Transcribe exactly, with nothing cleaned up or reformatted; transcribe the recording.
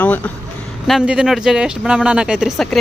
ನಾವು ನಮ್ದು ಇದು ನೋಡಿ ಜಾಗ ಎಷ್ಟು ಬಣ ಬಣ ಅನ್ನಕೈತ್ರಿ ಸಕ್ಕರೆ.